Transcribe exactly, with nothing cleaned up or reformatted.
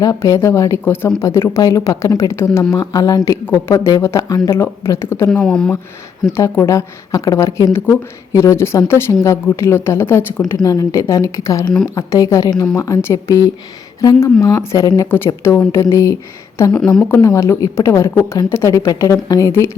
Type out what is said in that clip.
పేదవాడి కోసం పది రూపాయలు పక్కన పెడుతుందమ్మా. అలాంటి గొప్ప దేవత అండలో బ్రతుకుతున్నామమ్మ అంతా కూడా. అక్కడ వరకు ఎందుకు, ఈరోజు సంతోషంగా గూటిలో తలదాచుకుంటున్నానంటే దానికి కారణం అత్తయ్య గారేనమ్మా అని చెప్పి రంగమ్మ శరణ్యకు చెప్తూ ఉంటుంది. తను నమ్ముకున్న వాళ్ళు ఇప్పటి వరకు కంటతడి పెట్టడం అనేది.